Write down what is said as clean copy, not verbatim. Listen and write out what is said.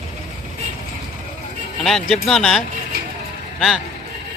అన్నా ఎంత చెప్తున్నావు అన్నా? అన్నా?